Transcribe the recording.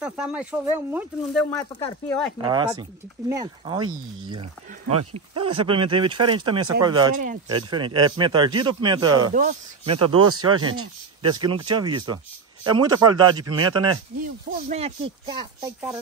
Mas choveu muito, não deu mais para carpir, olha como é que tá de pimenta. Olha, olha. Essa pimenta aí é diferente também, essa qualidade. Diferente. É diferente. É pimenta ardida ou pimenta... É doce. Pimenta doce, ó, gente. É. Dessa aqui eu nunca tinha visto, ó. É muita qualidade de pimenta, né? E o povo vem aqui, cata e cara.